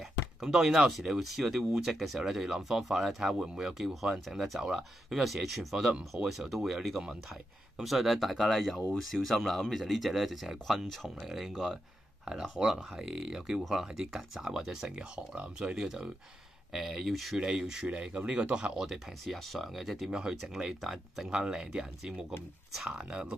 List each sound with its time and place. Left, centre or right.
0.4 s speech: centre
3.3 s speech: centre
16.7 s speech: centre
17.4 s speech: centre
17.8 s speech: right
18.9 s speech: centre
20.1 s speech: centre